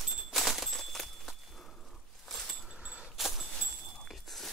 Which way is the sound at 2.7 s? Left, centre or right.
Right.